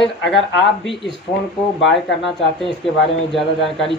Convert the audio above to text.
अगर आप भी इस फ़ोन को बाय करना चाहते हैं, इसके बारे में ज़्यादा जानकारी।